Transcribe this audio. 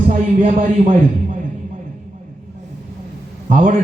വ്യവസായിയും വ്യാപാരിയുമായിരുന്നു. അവിടെ.